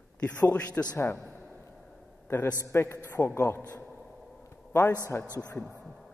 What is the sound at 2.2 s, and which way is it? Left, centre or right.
A man's voice, left.